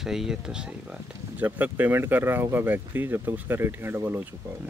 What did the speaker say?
सही है तो सही बात है। जब तक पेमेंट कर रहा होगा व्यक्ति, जब तक उसका रेट यहाँ डबल हो चुका होगा।